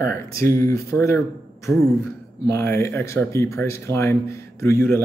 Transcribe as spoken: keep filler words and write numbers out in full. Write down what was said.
All right, to further prove my X R P price climb through utilizing